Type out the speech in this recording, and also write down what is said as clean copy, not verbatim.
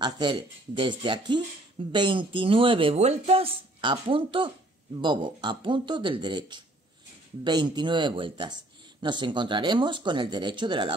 Hacer desde aquí 29 vueltas a punto bobo, a punto del derecho. 29 vueltas. Nos encontraremos con el derecho de la